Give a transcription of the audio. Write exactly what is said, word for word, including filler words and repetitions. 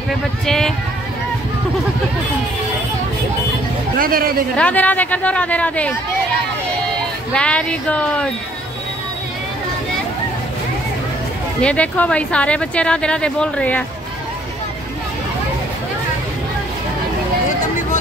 बच्चे राधे राधे राधे राधे कर दो, राधे राधे। Very good. ये देखो भाई सारे बच्चे राधे राधे बोल रहे हैं।